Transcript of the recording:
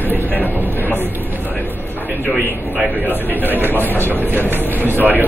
んでいきたいなと思っております。添乗員ご会役やらせていただいております田代哲也です。本日はありがとう。